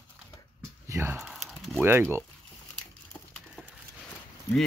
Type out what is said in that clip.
이야, 뭐야 이거.